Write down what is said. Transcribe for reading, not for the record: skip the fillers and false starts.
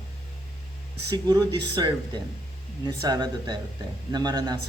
Siguro deserve din ni Sara Duterte na maranasan.